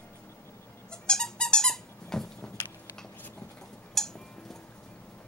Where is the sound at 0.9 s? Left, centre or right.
Centre.